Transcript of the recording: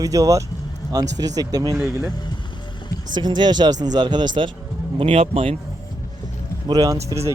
Video var. Antifriz ekleme ile ilgili. Sıkıntı yaşarsınız arkadaşlar. Bunu yapmayın. Buraya antifriz.